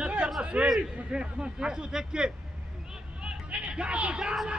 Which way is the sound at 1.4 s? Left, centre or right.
Right.